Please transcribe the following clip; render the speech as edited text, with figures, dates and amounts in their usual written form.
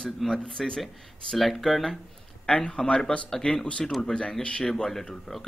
मदद से इसे सिलेक्ट करना है एंड हमारे पास अगेन उसी टूल पर जाएंगे, shape welder tool पर।